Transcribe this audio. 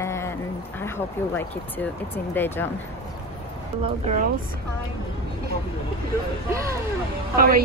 And I hope you like it too. It's in Daejeon. Hello girls. How are